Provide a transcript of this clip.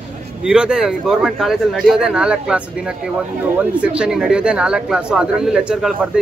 ಇರೋದೇ ಗೌರ್ಮೆಂಟ್ ಕಾಲೇಜಲ್ಲಿ ನಡೆಯೋದೇ 4 ಕ್ಲಾಸ್ ದಿನಕ್ಕೆ, ಒಂದು ಸೆಕ್ಷನಿಗೆ ನಡೆಯೋದೇ 4 ಕ್ಲಾಸು. ಅದರಲ್ಲೂ ಲೆಕ್ಚರ್ಗಳು ಬರದೇ.